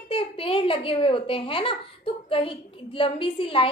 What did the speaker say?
पेड़ लगे हुए होते हैं ना, तो कहीं लंबी सी लाइन।